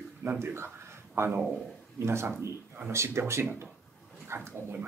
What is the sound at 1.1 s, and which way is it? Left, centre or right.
Speech, right.